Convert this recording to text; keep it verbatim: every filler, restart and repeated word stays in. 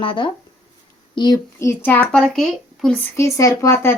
ఈ ఈ చేపలకి పులుసుకి సరిపోతుంది.